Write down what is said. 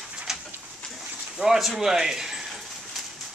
Right away.